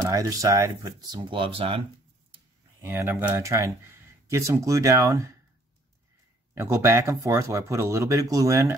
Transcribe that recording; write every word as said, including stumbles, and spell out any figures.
On either side and put some gloves on. And I'm gonna try and get some glue down. Now go back and forth where I put a little bit of glue in.